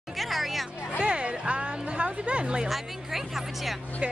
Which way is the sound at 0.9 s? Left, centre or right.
Right.